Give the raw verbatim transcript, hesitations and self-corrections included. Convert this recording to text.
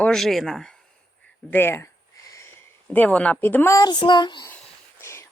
Ожина, де, де вона підмерзла.